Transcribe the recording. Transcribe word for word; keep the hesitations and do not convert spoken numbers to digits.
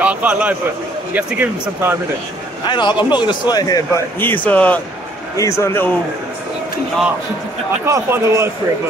I can't lie, but you have to give him some time, innit? And I'm not going to swear here, but he's a, he's a little. Uh, I can't find the word for it, but.